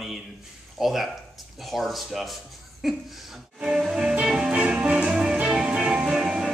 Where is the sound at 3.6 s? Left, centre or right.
Centre.